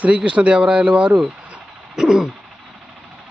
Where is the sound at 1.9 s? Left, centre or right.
Centre.